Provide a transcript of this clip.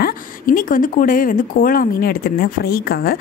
இன்றைக்கி வந்து கூடவே வந்து கோலா மீன் எடுத்திருந்தேன் ஃப்ரைக்காக.